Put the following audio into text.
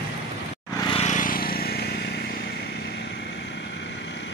(no speech)